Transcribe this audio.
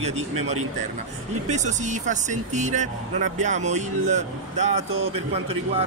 Di memoria interna. Il peso si fa sentire, non abbiamo il dato per quanto riguarda.